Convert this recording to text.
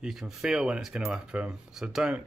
You can feel when it's going to happen, so don't